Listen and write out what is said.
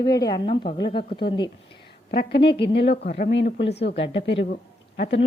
వేడి అన్నం పగులకక్కుతోంది. ప్రక్కనే గిన్నెలో కొర్రమీను పులుసు, గడ్డ పెరుగు. అతను.